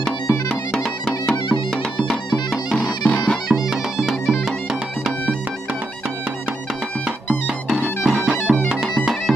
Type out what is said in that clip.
(no speech)